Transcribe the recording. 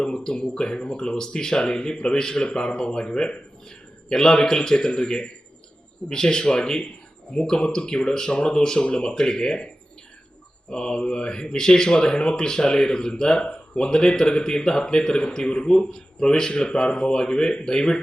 ಮತ್ತು ಮೂಕ ಹೆಣ್ಣುಮಕ್ಕಳ ವಸತಿ ಶಾಲೆಯಲ್ಲಿ ಪ್ರವೇಶಗಳು ಪ್ರಾರಂಭವಾಗಿವೆ. ಎಲ್ಲ ವಿಕಲಚೇತನರಿಗೆ, ವಿಶೇಷವಾಗಿ ಮೂಕ ಮತ್ತು ಕಿವುಡ ಶ್ರವಣದೋಷವುಳ್ಳ ಮಕ್ಕಳಿಗೆ ವಿಶೇಷವಾದ ಹೆಣ್ಣುಮಕ್ಕಳ ಶಾಲೆ ಇರೋದ್ರಿಂದ 1ನೇ ತರಗತಿಯಿಂದ 10ನೇ ತರಗತಿಯವರೆಗೂ ಪ್ರವೇಶಗಳು ಪ್ರಾರಂಭವಾಗಿವೆ. ದಯವಿಟ್ಟು.